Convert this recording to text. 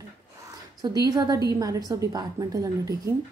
So these are the demerits of departmental undertaking.